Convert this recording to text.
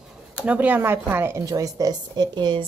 Nobody on my planet enjoys this. It is